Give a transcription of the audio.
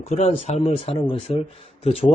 그러한 삶을 사는 것을 더 좋아.